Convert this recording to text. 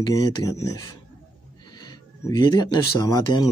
Genyen 39. Vye 39 sa, maten an.